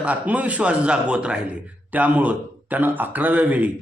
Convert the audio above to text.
आत्मविश्वास जागवत राहिले. त्यामुळं त्यानं 11व्या वेळी.